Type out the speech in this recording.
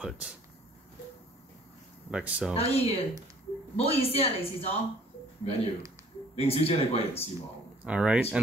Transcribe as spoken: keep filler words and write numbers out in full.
Put like so. 劉議員，唔好意思啊，嚟遲咗。唔緊要，令小姐你貴人事忙。 All right, and.